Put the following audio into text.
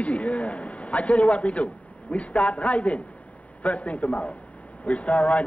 Yeah. I tell you what we do. We start right in. First thing tomorrow. We start right.